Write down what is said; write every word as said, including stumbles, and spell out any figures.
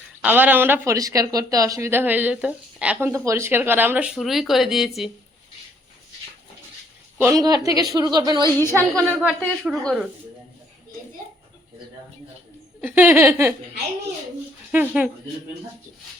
আবার আমরা পরিষ্কার করতে অসুবিধা হয়ে যেত। এখন তো পরিষ্কার করা আমরা শুরুই করে দিয়েছি। কোন ঘর থেকে শুরু করবেন? ওই ঈশান কোণের ঘর থেকে শুরু করুন।